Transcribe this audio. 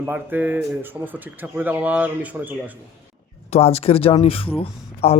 বাড়িতে সমস্ত ঠিকঠাক করে দেবো, আবার মিশনে চলে আসবো। তো আজকের জার্নি শুরু।